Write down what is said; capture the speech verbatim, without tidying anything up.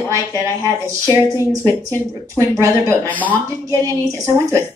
Like that I had to share things with twin, twin brother, but my mom didn't get anything. So I went to a